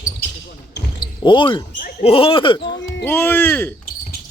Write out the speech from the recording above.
오이! 오이! 오이!